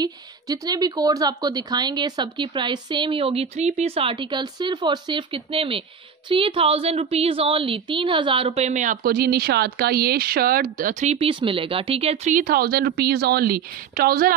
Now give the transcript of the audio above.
जितने भी कोड्स आपको दिखाएंगे सबकी प्राइस सेम ही होगी। 3 पीस आर्टिकल सिर्फ और सिर्फ कितने में, 3000 रुपीज़ ओनली, 3000 रुपये में आपको जी निशात का ये शर्ट 3 पीस मिलेगा, ठीक है, 3000 rupees only. Trouser.